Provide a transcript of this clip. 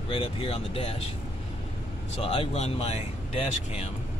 Right up here on the dash. So I run my dash cam.